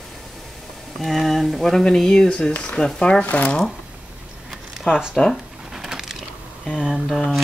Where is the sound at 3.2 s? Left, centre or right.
Left.